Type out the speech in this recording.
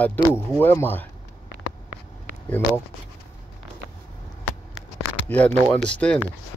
I do? Who am I? You know? You had no understanding.